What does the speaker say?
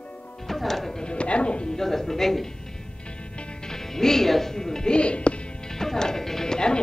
The animal kingdom does that for mating. We as human beings, the animal.